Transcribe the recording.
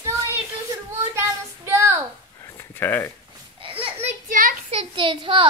Snow angels and roll down the snow. Okay. Look, Jackson did, huh?